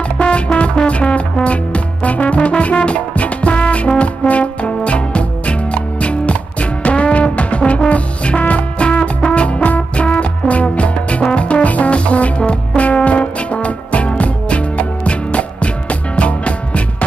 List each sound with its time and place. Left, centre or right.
0.2 s music: left